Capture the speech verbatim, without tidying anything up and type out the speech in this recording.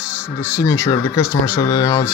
The signature of the customer so that I know.